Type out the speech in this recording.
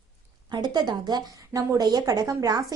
அடுத்ததாக நம்முடைய கடகம் ராசி.